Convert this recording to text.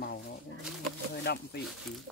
Màu nó cũng hơi đậm vị tí.